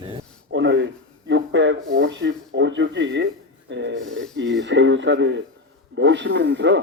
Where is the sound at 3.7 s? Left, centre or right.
Right.